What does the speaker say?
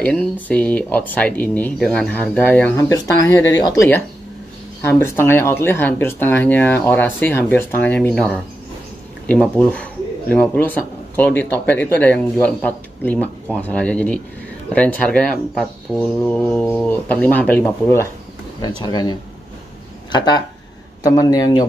Si Outside ini dengan harga yang hampir setengahnya dari Oatly ya. Hampir setengahnya Oatly, hampir setengahnya Orasi, hampir setengahnya Minor. 50 kalau di Toped itu ada yang jual 45 kalau nggak salah ya. Jadi range harganya 40 45 sampai 50 lah range harganya. Kata temen yang nyoba.